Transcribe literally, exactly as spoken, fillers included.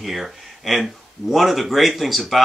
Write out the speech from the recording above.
Here. And one of the great things about